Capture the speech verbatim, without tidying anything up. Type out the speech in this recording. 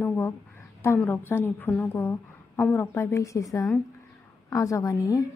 Nugo tamrok jani phunugo omorok paibai se chwng ah jagani.